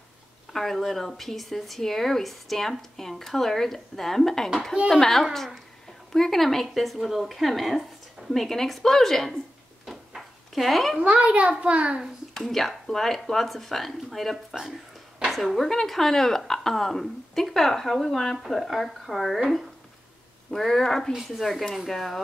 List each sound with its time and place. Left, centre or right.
0.5 s a woman's voice: centre
9.8 s drawer open or close: centre
11.0 s a child's voice: right
12.4 s a woman's voice: centre